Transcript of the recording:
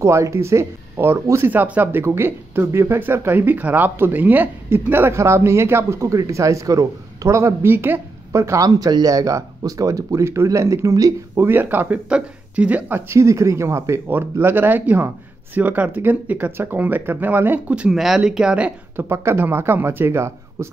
Quality से। और उस हिसाब से आप देखोगे तो VFX यार कहीं भी ख़राब तो नहीं है, इतना ज़्यादा ख़राब नहीं है कि आप उसको क्रिटिसाइज़ करो, थोड़ा सा वीक है पर काम चल जाएगा। उसके बाद जो पूरी स्टोरी लाइन देखने को मिली वो भी यार काफ़ी हद तक चीज़ें अच्छी दिख रही हैं वहाँ पे, और लग रहा है कि हाँ शिवा कार्तिकेयन एक अच्छा कमबैक करने वाले हैं, कुछ नया लेके आ रहे हैं, तो पक्का धमाका मचेगा।